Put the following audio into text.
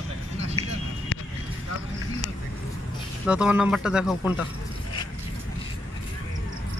দাও তোমার নাম্বারটা দেখাও, কোনটা?